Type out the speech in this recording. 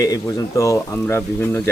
এই পর্যন্ত আমরা বিভিন্ন।